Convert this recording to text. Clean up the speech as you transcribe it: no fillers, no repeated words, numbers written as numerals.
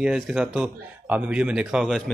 है इसके साथ। तो आपने वीडियो में देखा होगा इसमें।